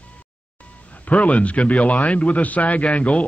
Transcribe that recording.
Purlins can be aligned with a sag angle